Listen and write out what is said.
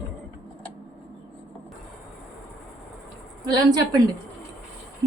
ఎలా ఉంది చెప్పండి.